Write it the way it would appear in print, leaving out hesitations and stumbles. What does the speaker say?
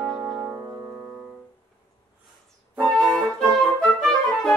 (no speech)